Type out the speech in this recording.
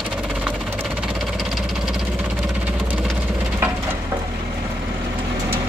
(no speech)